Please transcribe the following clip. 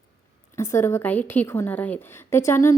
सर्व काही ठीक होणार आहेत. त्याच्यानंतर.